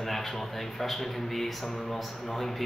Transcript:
An actual thing. Freshmen can be some of the most annoying people.